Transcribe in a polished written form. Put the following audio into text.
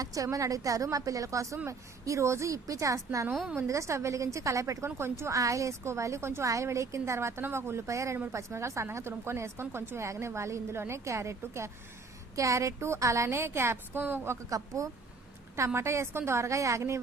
చేయమని అడుగుతారు. మా పిల్లల కోసం ఈ రోజు ఇప్పి చేస్తున్నాను. ముందుగా స్టవ్ వెలిగించి కళాయి పెట్టుకొని కొంచెం ఆయిల్ వేసుకోవాలి. కొంచెం ఆయిల్ వేడెక్కిన తర్వాత ఒక ఉల్లిపాయ, 2-3 పచ్చిమిరపకాయలు సన్నగా తురుముకొని వేసుకొని కొంచెం వేగనివ్వాలి. ఇందులోనే క్యారెట్ అలానే క్యాప్సికం ఒక కప్పు, టమాటా వేసుకొని దోరగా వేగనివ్వాలి.